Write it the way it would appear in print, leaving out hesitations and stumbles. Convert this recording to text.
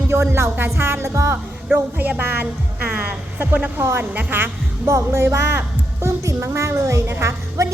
ยนต์เหล่ากาชาดแล้วก็โรงพยาบาล สกลนครนะคะ บอกเลยว่าปลื้มปิ่มมาก ๆ เลยนะคะวัน